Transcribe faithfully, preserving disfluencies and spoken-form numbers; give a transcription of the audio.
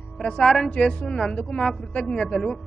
ప్రసారం చేస్తున్నందుకు మా కృతజ్ఞతలు.